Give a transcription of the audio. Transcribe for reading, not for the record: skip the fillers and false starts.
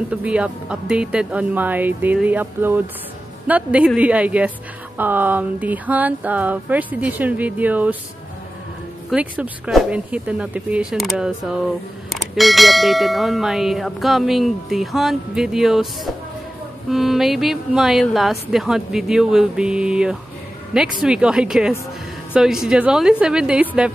To be updated on my daily uploads, not daily I guess, the Hunt first edition videos, click subscribe and hit the notification bell so you'll be updated on my upcoming The Hunt videos. Maybe my last The Hunt video will be next week, I guess. So it's just only 7 days left.